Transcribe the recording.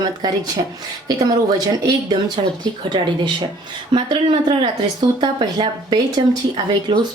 ચમત્કારિક છે કે તમારું વજન એકદમ ઝડપથી ઘટાડી દેશે. માત્ર ને માત્ર રાત્રે સૂતા પહેલાં 2 ચમચી આ વેટ લોસ.